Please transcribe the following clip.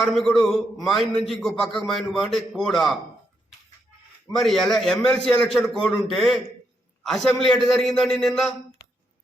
కార్మికుడు మైన్ నుంచి ఇంకో పక్కకు మైన్ అంటే కోడా? మరి MLC election code ఉంటే అసెంబ్లీ ఎటు జరిగిందండి నిన్న?